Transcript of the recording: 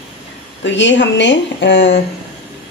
तो ये हमने।